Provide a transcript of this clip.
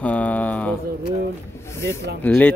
Rul, led.